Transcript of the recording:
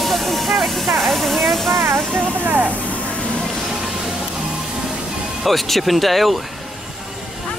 Got some characters out over here as well. Let's go have a look. Oh, it's Chip and Dale.